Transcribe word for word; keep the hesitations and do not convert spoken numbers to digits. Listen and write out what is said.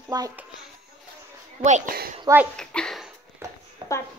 Like, wait, like, but.